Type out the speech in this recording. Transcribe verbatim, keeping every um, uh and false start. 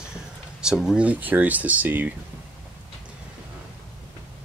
So I'm really curious to see.